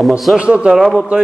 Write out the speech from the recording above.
Ама същата работа.